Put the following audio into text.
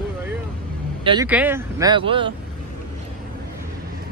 Yeah, you can. May as well.